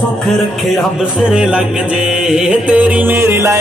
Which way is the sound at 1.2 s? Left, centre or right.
Centre.